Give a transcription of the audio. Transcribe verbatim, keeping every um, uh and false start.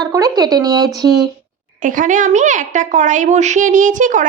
করে কেটে নিয়েছি। এখানে আমি একটা কড়াই বসিয়ে নিয়েছি। কড়াই।